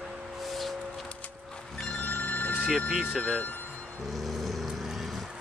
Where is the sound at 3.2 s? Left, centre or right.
Left.